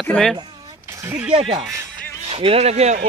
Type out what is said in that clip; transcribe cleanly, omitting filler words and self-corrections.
में दिख गया क्या? इधर देखिए।